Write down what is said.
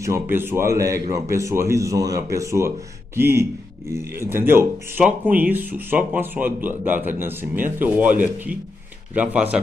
Uma pessoa alegre, uma pessoa risonha, uma pessoa que, entendeu? Só com isso, só com a sua data de nascimento, eu olho aqui, já faço a